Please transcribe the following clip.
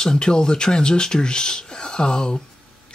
Until the transistors